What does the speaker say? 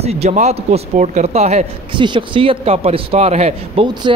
किसी जमात को सपोर्ट करता है, किसी शख्सियत का परस्तार है। बहुत से।